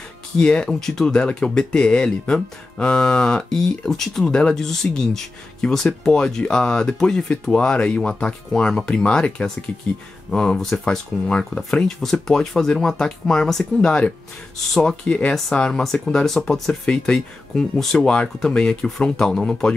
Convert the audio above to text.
Que é um título dela, que é o BTL, né? E o título dela diz o seguinte, que você pode, depois de efetuar aí um ataque com a arma primária, que é essa aqui que você faz com um arco da frente, você pode fazer um ataque com uma arma secundária. Só que essa arma secundária só pode ser feita aí com o seu arco também aqui, o frontal, não pode.